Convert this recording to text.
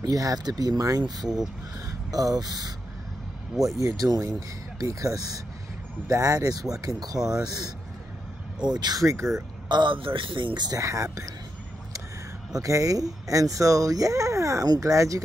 You have to be mindful of what you're doing, because that is what can cause or trigger other things to happen. Okay? And so, yeah, I'm glad you